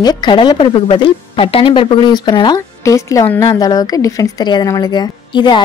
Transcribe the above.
நீங்கள் கடலை பருப்புக்கு பதில் பட்டாணி பருப்பு கூட யூஸ் பண்ணலாம். டேஸ்ட்டில் ஒன்றும் அந்த அளவுக்கு டிஃப்ரென்ஸ் தெரியாது நம்மளுக்கு. இதை.